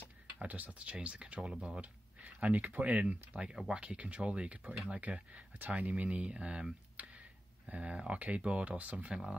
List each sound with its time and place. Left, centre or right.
0.4 s speech: right
1.8 s speech: right
9.1 s speech: centre